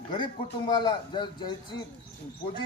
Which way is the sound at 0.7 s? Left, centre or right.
Centre.